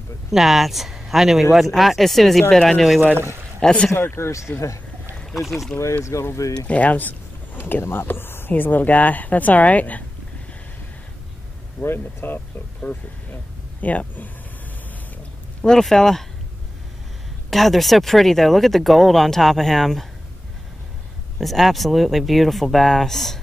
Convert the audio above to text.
Nah, I knew he wasn't. As soon as he bit, I knew he wasn't. That's our curse today. This is the way it's going to be. Yeah, I'm just get him up. He's a little guy. That's all right. Yeah. Right in the top, though. Perfect. Yeah. Yep. Little fella. God, they're so pretty, though. Look at the gold on top of him. This absolutely beautiful bass.